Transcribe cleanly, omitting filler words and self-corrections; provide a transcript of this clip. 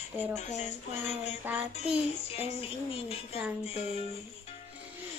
Pero que para ti en un instante.